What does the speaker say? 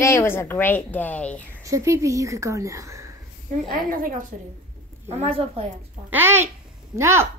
Today was a great day. Shapipi, you could go now. I have nothing else to do. I might as well play Xbox. Hey! No!